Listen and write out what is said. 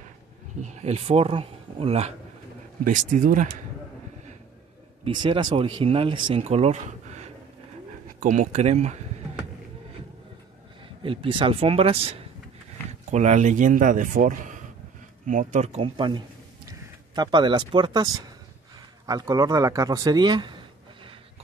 El forro o la vestidura. Viseras originales en color como crema. El pisalfombras con la leyenda de Ford Motor Company. Tapa de las puertas al color de la carrocería.